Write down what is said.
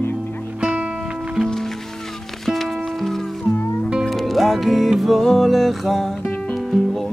ורק גבעול אחד.